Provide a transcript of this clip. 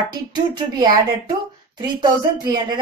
42 to be added to 3300.